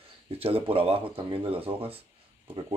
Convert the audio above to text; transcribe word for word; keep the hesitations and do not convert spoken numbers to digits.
Y echarle por abajo también de las hojas, porque